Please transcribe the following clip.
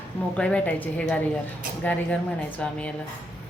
मोकळे भेटायचे हे गारीगार, गारीगार म्हणायचो आम्ही याला.